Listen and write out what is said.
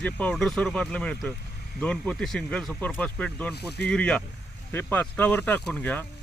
जे पावडर स्वरूपातलं मिळतं, 2 पोती single super phosphate, 2 पोती युरिया, हे पाचटावर टाकून घ्या.